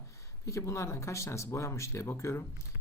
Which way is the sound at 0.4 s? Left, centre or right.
Left.